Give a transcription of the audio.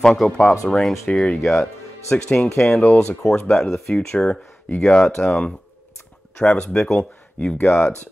Funko Pops arranged here. You got 16 Candles, of course, Back to the Future. You got Travis Bickle. You've got